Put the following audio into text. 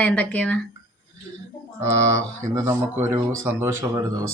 എന്തൊക്കെയാണ്? ഇന്ന് നമുക്കൊരു സന്തോഷമുള്ളൊരു ദിവസം.